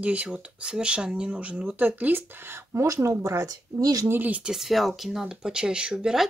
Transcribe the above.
Здесь вот совершенно не нужен. Вот этот лист можно убрать. Нижние листья с фиалки надо почаще убирать.